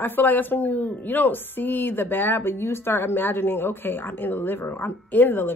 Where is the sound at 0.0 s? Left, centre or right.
Left.